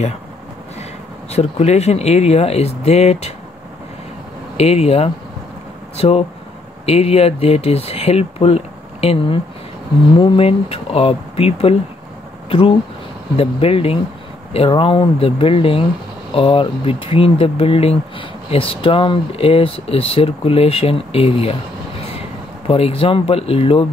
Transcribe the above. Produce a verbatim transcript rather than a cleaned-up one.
Circulation area is that area, so area that is helpful in movement of people through the building, around the building or between the building is termed as a circulation area. For example, lobby.